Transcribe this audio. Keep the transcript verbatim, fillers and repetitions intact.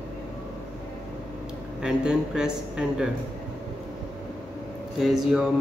and then press enter. Here's your